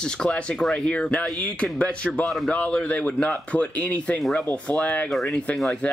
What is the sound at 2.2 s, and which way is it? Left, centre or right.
Speech, centre.